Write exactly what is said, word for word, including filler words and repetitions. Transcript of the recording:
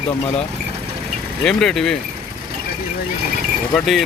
మళ్ళా ఏం రేట్ ఇవి? ఒకటి.